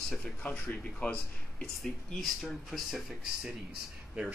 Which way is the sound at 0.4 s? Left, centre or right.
Left.